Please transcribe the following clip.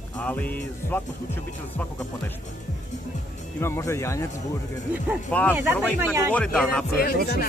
Ali u svakom slučaju bit će za svakoga po nešto. Ima možda janjac burger. Ne, zato Pa, probaj ih ima nagovoriti da naprave.